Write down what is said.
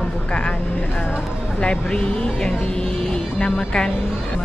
Pembukaan library yang dinamakan.